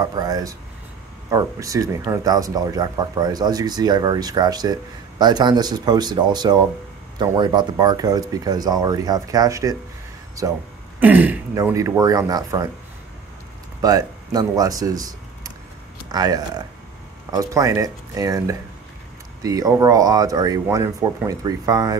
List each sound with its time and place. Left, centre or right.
0.0 s speech: centre
13.7 s speech: centre